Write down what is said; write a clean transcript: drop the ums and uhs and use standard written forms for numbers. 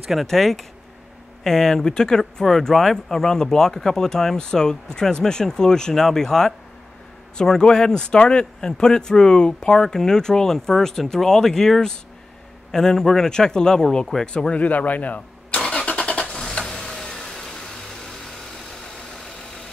It's going to take. And we took it for a drive around the block a couple of times, so the transmission fluid should now be hot. So we're going to go ahead and start it and put it through park and neutral and first and through all the gears, and then we're going to check the level real quick. So we're going to do that right now.